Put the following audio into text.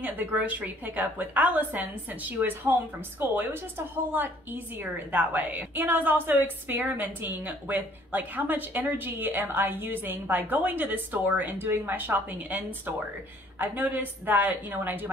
The grocery pickup with Alicyn since she was home from school. It was just a whole lot easier that way. And I was also experimenting with like how much energy am I using by going to the store and doing my shopping in store. I've noticed that, you know, when I do